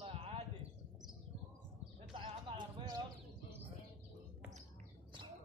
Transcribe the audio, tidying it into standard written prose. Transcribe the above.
يا عادل، اطلع يا عم على العربية يلا.